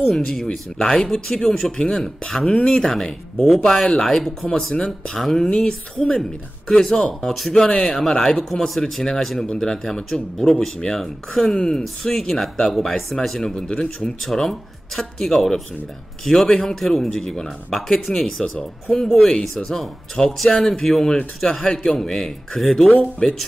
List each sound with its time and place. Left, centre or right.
0.2 s speech: centre
5.5 s speech: left
6.7 s speech: centre
14.2 s speech: centre